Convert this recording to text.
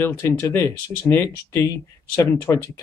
Built into this. It's an HD720